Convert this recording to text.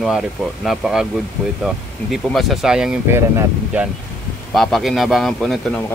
January po. Napaka-good po ito. Hindi po masasayang yung pera natin dyan. Papakinabangan po nito ng